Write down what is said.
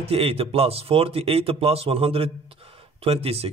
28 plus 48 plus 126.